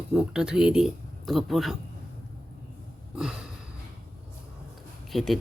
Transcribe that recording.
মুখটা ধুয়ে দিই গোপুর খেতে।